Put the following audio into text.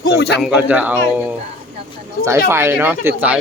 ช่างตั้มก็จะเอา สายไฟเนาะติดสาย